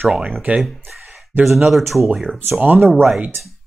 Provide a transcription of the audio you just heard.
drawing, okay? There's another tool here. So on the right,